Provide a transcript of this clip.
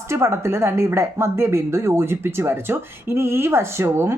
First പടത്തിൽ തന്നെ ഇവിടെ മധ്യബിന്ദു യോജിപ്പിച്ച് വരച്ചു. ഇനി ഈ വശവും